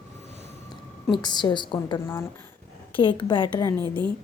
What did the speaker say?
Mix చేసుకుంటున్నాను. Cake batter అనేది.